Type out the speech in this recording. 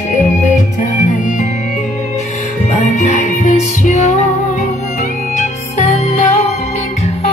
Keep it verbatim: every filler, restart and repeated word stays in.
Till we die. My life is yours and all.